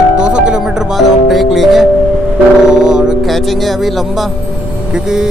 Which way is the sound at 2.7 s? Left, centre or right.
Centre.